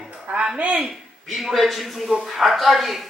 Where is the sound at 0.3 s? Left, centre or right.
Centre.